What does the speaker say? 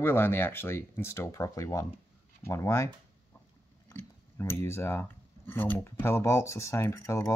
We'll only actually install properly one way, and we use our normal propeller bolts, the same propeller bolts.